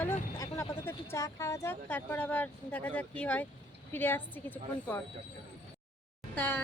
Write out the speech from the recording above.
চলো এখন আপাতত একটু চা খাওয়া যাক, তারপর আবার দেখা যাক কি হয়। ফিরে আসছি কিছুক্ষণ পর। তা।